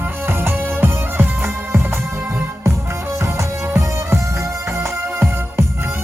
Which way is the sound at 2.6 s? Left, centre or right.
Right.